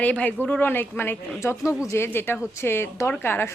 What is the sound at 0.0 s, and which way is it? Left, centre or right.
Speech, left.